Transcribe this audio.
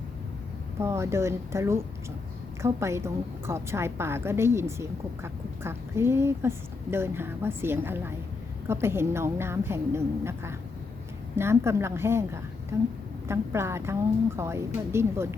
พอเดินทะลุ เข้าไปตรงขอบชายป่าก็ได้ยินเสียงคุกคักคุกคักเฮ้ก็เดินหาว่าเสียงอะไร ก็ไปเห็นหนองน้ำแห่งหนึ่งนะคะ น้ำกำลังแห้งค่ะ ทั้งปลาทั้งหอยก็ดิ้นรน